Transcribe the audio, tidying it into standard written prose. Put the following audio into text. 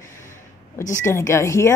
We're just going to go here.